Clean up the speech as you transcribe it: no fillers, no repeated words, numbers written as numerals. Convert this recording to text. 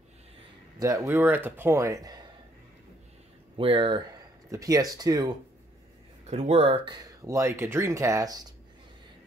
That we were at the point where the PS2 could work like a Dreamcast.